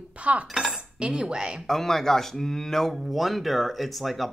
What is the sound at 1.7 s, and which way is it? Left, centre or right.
Speech, centre.